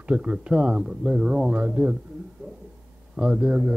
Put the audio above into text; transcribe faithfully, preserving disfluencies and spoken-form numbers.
Particular time, but later on I did, I did.